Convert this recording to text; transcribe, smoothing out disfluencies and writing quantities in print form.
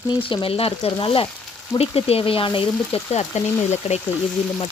Magnesium எல்லாம் இருக்கிறதுனால முடிக்கு தேவையான இரும்புச்சத்து அத்தனையும் இதில் கிடைக்கும். இதில்.